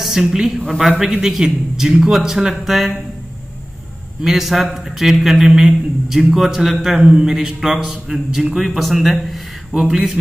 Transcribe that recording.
Simply. और बाद में कि देखिए, जिनको अच्छा लगता है मेरे साथ ट्रेड करने में, जिनको अच्छा लगता है मेरे स्टॉक्स, जिनको भी पसंद है, वो प्लीज़।